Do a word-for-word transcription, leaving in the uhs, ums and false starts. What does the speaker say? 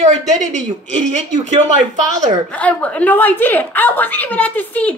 Your identity, you idiot! You killed my father! I, no, I didn't. I wasn't even at the scene.